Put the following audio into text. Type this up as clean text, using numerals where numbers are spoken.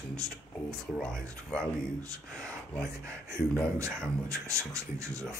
Authorized values, like who knows how much 6 litres of